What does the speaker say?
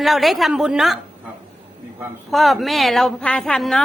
เราได้ทำบุญเนาะ ครับ มีความสุข พ่อแม่เราพาทำเนาะ